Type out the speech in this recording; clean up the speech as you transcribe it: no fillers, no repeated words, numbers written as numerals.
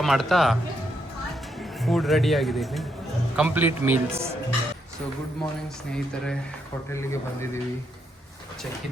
ಮಾಡ್ತಾ food ready ಆಗಿದೆ ಇಲ್ಲಿ, complete meals. So good morning ಸ್ನೇಹಿತರೆ, ಹೋಟೆಲಿಗೆ ಬಂದಿದ್ದೀವಿ. Check in.